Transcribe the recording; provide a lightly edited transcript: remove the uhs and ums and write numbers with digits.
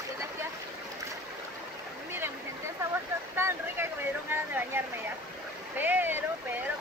Miren, gente, esta agua está tan rica que me dieron ganas de bañarme ya. Pero.